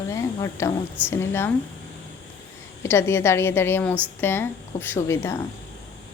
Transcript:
ঘরটা মুছে নিলাম। এটা দিয়ে দাঁড়িয়ে দাঁড়িয়ে মুছতে খুব সুবিধা।